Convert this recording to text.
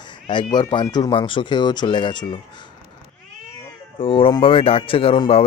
একবার পান্টুর মাংস খেয়েও চলে গেছিলো। তো ওরমভাবে ডাকছে কারণ বাবা।